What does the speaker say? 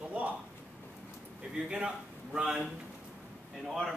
The law. If you're going to run an